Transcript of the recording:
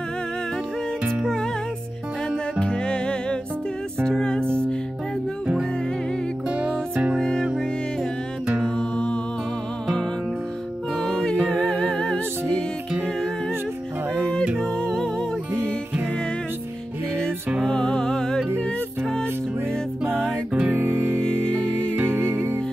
Burdens press and the cares distress, and the way grows weary and long. Oh yes, he cares, I know he cares, his heart is touched with my grief.